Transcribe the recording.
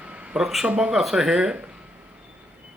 प्रक्षोभक असं हे.